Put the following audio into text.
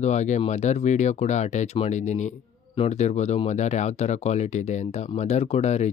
ಹಾಗೆ mother video ಕೂಡ attach ಮಾಡಿದ್ದೀನಿ. ನೋಡ್ತಿರ್ಬೋದು ಮದರ್ ಯಾವ ಥರ ಕ್ವಾಲಿಟಿ ಇದೆ ಅಂತ. ಮದರ್ ಕೂಡ.